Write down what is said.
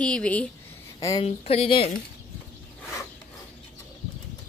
TV and put it in.